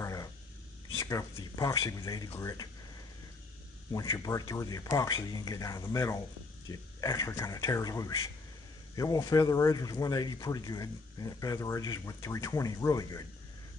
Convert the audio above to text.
Try to scuff the epoxy with 80 grit. Once you break through the epoxy and get down to the metal, it actually kind of tears loose. It will feather edge with 180 pretty good, and it feather edges with 320 really good.